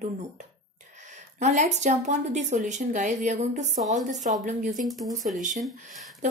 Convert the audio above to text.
To note. Now let's jump on to the solution, guys. We are going to solve this problem using two solutions. The